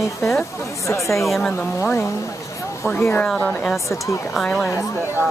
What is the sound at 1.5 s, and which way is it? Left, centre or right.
A woman's voice, left.